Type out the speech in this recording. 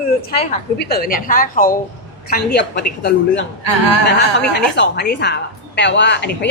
คือใช่ค่ะคือพี่เต๋อเนี่ยถ้าเขาครั้งเดียวปกติเขาจะรู้เรื่องแต่ถ้าเขามีครั้งที่สองครั้งที่สามอะแปลว่าอันนี้เขา